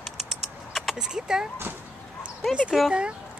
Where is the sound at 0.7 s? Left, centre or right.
Centre.